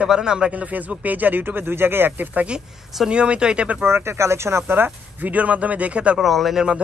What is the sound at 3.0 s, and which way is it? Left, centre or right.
Speech, right.